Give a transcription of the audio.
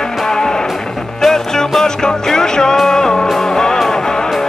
There's too much confusion.